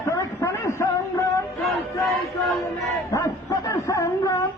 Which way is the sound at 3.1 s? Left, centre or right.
Left.